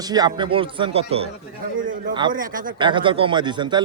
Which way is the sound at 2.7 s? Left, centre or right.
Centre.